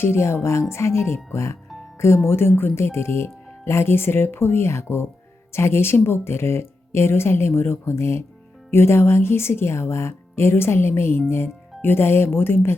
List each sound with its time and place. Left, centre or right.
0.0 s speech: left